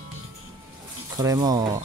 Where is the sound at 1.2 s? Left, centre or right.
Centre.